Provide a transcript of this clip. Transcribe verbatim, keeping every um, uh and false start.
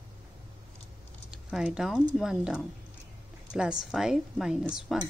five down, one down, plus five minus one.